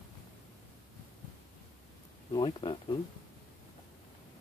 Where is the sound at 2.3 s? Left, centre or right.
Centre.